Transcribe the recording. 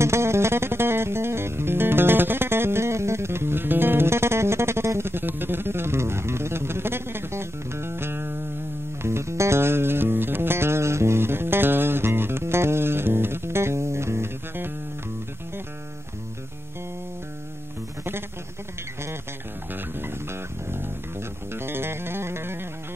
(no speech)